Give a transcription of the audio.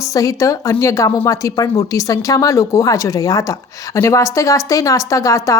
સહિત અન્ય ગામોમાંથી પણ મોટી સંખ્યામાં લોકો હાજર રહ્યા હતા અને વાજતે ગાજતે નાચતા ગાતા.